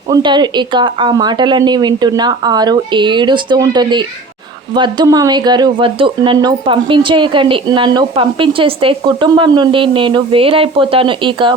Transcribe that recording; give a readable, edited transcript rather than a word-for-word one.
ఉంటారు. ఇక ఆ మాటలన్నీ వింటున్న ఆరు ఏడుస్తూ ఉంటుంది. వద్దు మామయ్య గారు, వద్దు, నన్ను పంపించేయకండి. నన్ను పంపించేస్తే కుటుంబం నుండి నేను వేరైపోతాను. ఇక.